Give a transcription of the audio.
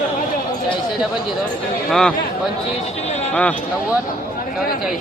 8600. 25. 9044.